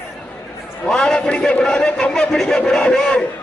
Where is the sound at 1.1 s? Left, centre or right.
Centre.